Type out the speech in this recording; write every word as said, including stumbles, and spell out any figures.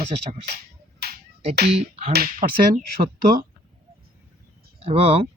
চেষ্টা করছি। এটি হান্ড্রেড পারসেন্ট সত্য এবং।